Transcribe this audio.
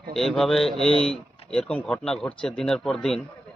এইভাবে এরকম ঘটনা ঘটছে দিনের পর দিন।